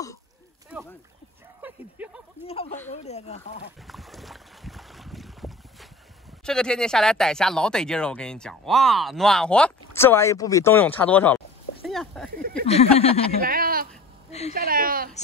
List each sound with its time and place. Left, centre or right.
1.6 s a sound: centre
2.4 s speech: centre
3.8 s boat: centre
6.4 s speech: centre
12.3 s a sound: right
12.6 s speech: left
13.4 s a woman's voice: right